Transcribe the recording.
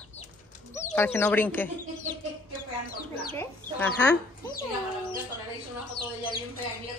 Para que no brinque. Ajá. Mira, hizo una foto de ella bien fea. Mira.